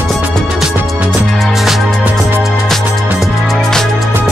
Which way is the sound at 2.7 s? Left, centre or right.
Centre.